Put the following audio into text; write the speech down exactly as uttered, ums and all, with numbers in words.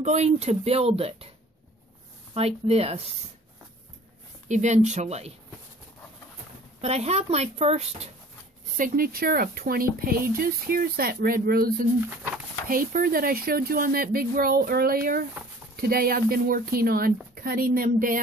Going to build it like this eventually. But I have my first signature of twenty pages. Here's that red rosin paper that I showed you on that big roll earlier. Today I've been working on cutting them down.